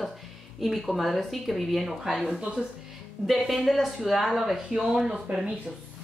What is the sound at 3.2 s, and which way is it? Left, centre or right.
A woman's voice, centre.